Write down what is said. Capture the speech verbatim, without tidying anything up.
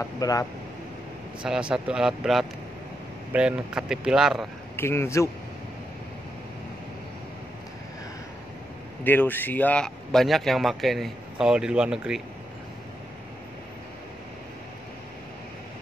Berat, salah satu alat berat brand Caterpillar Kingzu. Di Rusia banyak yang make nih kalau di luar negeri.